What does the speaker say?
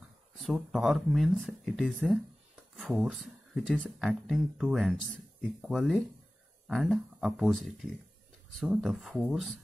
So torque means it is a force which is acting two ends equally and oppositely. So the force